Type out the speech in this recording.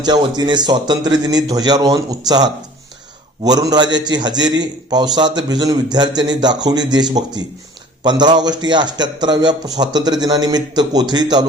वतीने स्वातंत्र्यदिनी ध्वजारोहण उत्साहात. वरुणराजाची हजेरी, पावसात भिजून विद्यार्थ्यांनी दाखवली देशभक्ती. 15 ऑगस्ट या 78व्या स्वातंत्र्य दिनानिमित्त कोथळी तालुका.